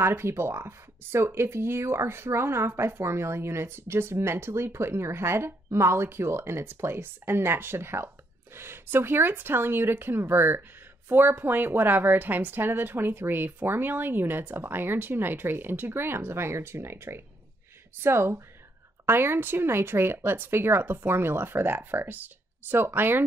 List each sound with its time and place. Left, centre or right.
0.0 s a woman's voice: right